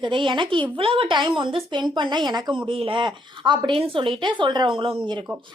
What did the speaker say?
எனக்கு இவ்வளவு டைம் வந்து ஸ்பெண்ட் பண்ண எனக்கு முடியல அப்படின்னு சொல்லிட்டு சொல்கிறவங்களும் இருக்கும்.